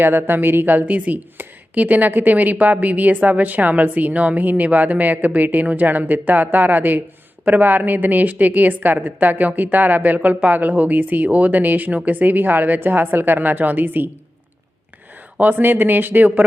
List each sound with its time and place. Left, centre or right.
0.0 s a woman's voice: right
15.4 s a woman's voice: right